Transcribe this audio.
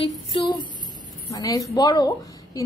একটু মানে বড়।